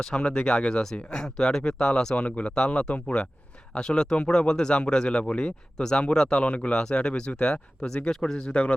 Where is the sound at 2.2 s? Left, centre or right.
Left; by 8.4 s centre.